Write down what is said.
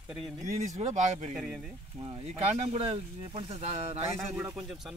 పెరిగింది. గ్రీనిష్ కూడా బాగా పెరిగింది. ఈ కాండం కూడా చెప్పండి సార్ నాగేశ్వర్. కూడా కొంచెం.